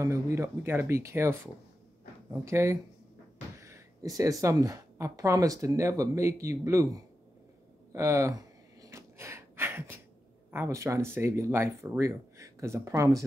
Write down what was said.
We got to be careful. Okay? It says something, I promise to never make you blue. I was trying to save your life for real, because I promise.